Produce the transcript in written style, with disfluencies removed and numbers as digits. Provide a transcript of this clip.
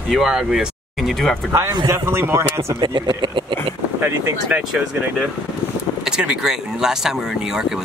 You are ugly as and you do have to grow. I am definitely more handsome than you, David. How do you think tonight's show's gonna do? It's gonna be great. Last time we were in New York, it was